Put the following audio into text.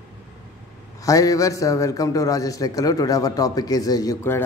Hi viewers, welcome to Rajesh Lekkalu. Today our topic is Ukraine.